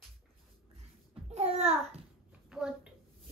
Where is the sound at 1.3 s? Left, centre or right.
Centre.